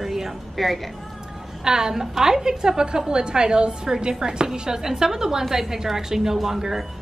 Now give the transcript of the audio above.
Yeah. Very good. I picked up a couple of titles for different TV shows, and some of the ones I picked are actually no longer